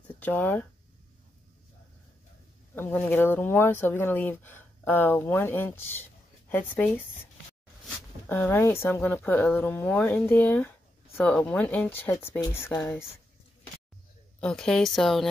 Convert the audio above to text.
The jar. I'm going to get a little more, so we're going to leave a 1 inch headspace. Alright, so I'm going to put a little more in there. So a 1 inch headspace, guys. Okay, so